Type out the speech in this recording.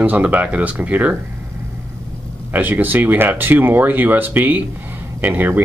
On the back of this computer. As you can see, we have two more USB, and here we